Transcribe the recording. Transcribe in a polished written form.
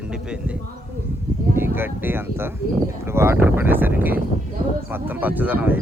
ఎండిపోయింది ఈ గడ్డి అంతా. ఇప్పుడు వాటర్ పడేసరికి మొత్తం పచ్చదనం.